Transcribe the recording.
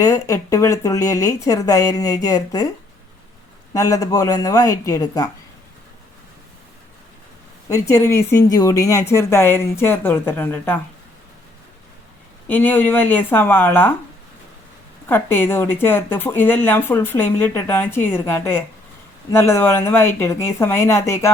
8 വെളുത്തുള്ളി അല്ലി ചെറുതായി അരിഞ്ഞ് ചേർത്ത് നല്ലതുപോലെ ഒന്ന് വഴറ്റിയെടുക്കാം. ഒരു ചെറിയ പീസ് ഇഞ്ചി കൂടി ഞാൻ ചെറുതായി അരിഞ്ഞ് ചേർത്ത് കൊടുത്തിട്ടുണ്ട് കേട്ടോ. ഇനി ഒരു വലിയ സവാള കട്ട് ചെയ്ത് കൂടി ചേർത്ത് ഇതെല്ലാം ഫുൾ ഫ്ലെയിമിലിട്ടിട്ടാണ് ചെയ്തെടുക്കാം കേട്ടോ. നല്ലതുപോലെ ഒന്ന് വഴറ്റിയെടുക്കാം. ഈ സമയം ഇതിനകത്തേക്ക്.